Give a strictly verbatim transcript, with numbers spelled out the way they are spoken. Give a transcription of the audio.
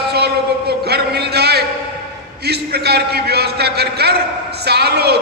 सौ लोगों को घर मिल जाए, इस प्रकार की व्यवस्था कर कर सालों।